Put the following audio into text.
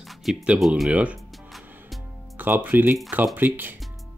İpte bulunuyor. Kaprilik kaprik.